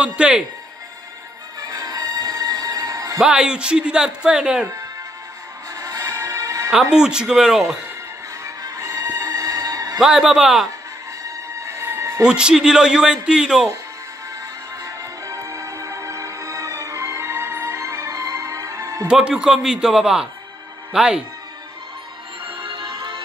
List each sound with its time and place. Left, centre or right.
0.0 s speech: centre
1.6 s music: right
3.2 s speech: centre
5.8 s music: right
6.7 s speech: centre
8.5 s music: right
9.9 s speech: centre
11.2 s music: right
12.2 s speech: centre
14.8 s music: right
19.0 s speech: centre
22.6 s music: right